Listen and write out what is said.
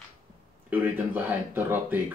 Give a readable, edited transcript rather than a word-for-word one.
Yritän vähentää.